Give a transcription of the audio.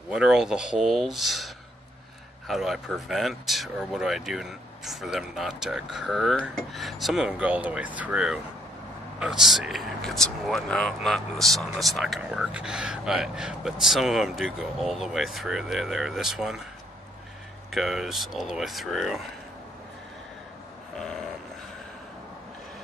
What are all the holes? How do I prevent, or what do I do for them not to occur? Some of them go all the way through. Let's see, get some, no, not in the sun, that's not going to work. All right, but some of them do go all the way through. There, this one goes all the way through.